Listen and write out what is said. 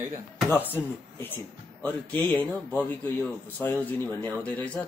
ल सुन्नु एकछिन, अरू केही होइन, बबीको यो सयौं जुनी भन्ने आउँदै रहेछ।